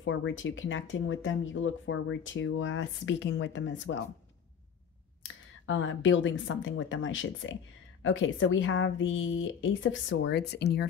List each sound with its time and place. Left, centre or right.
0.0 s speech: left
5.7 s speech: left